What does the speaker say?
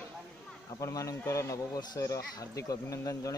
ଆପଣମାନଙ୍କର ନବବର୍ଷର ହାର୍ଦ୍ଦିକ ଅଭିନନ୍ଦନ ଜଣାଇ।